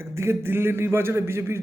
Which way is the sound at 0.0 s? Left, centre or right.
Right.